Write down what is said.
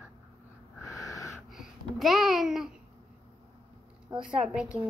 Then we'll start breaking.